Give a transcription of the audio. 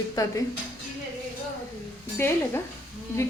विकतात ते. देईल का?